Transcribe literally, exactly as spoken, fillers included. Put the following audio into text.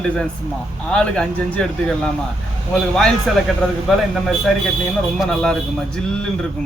டிசைன்ஸ்மா. ஆளுக்கு அஞ்சு அஞ்சு எடுத்துக்கலாமா. உங்களுக்கு வாயில் சேலை கட்டுறதுக்கு பதிலா இந்த மாதிரி saree கட்டினீங்கன்னா ரொம்ப நல்லா இருக்குமா, ஜில்லுன்னு இருக்கும்.